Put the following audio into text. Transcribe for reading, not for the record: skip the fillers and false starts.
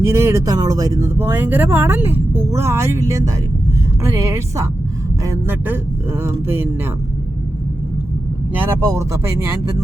കുഞ്ഞിനെ എടുത്താണ് അവൾ വരുന്നത്. ഭയങ്കര പാടല്ലേ, കൂടെ ആരും ഇല്ലേ എന്തായാലും. അവള് നേഴ്സാ. എന്നിട്ട് പിന്നെ ഞാനപ്പോൾ ഓർത്തു, അപ്പം ഞാൻ.